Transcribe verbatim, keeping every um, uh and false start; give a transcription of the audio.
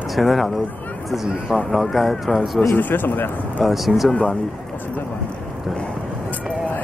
前两场都自己放，然后刚才突然说是。你是学什么的呀？呃，行政管理。哦，行政管理。对。